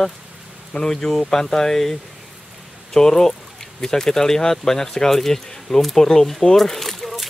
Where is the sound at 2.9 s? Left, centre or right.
Centre.